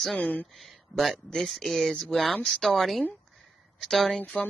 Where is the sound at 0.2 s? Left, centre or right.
Left.